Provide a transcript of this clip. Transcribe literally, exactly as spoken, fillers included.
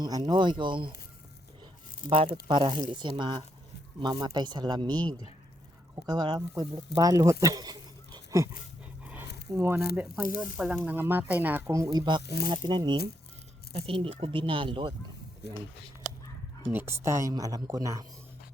Ano, yung balot para hindi siya ma mamatay sa lamig. Ako kay wala mo ko'y balot-balot. Mo na di pa yun palang nangamatay na akong iba kong mga tinanim kasi hindi ko binalot. Yun. Next time, alam ko na.